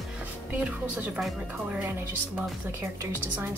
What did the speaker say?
Beautiful, such a vibrant color, and I just love the character's design.